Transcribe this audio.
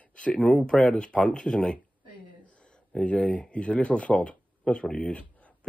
Sitting all proud as punch, isn't he? He is. He's a little sod. That's what he is.